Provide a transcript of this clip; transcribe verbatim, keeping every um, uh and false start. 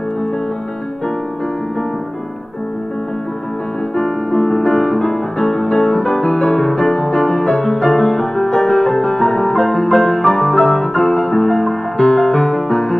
(no speech)